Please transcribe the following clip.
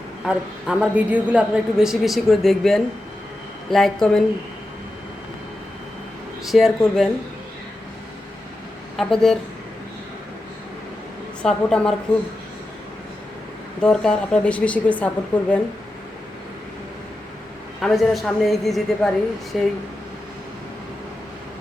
আর আমার ভিডিওগুলো আপনারা একটু বেশি বেশি করে দেখবেন, like comment share করবেন। আপনাদের সাপোর্ট আমার খুব দরকার, আপনারা বেশি বেশি করে সাপোর্ট করবেন, আমি যেন সামনে এগিয়ে যেতে পারি সেই।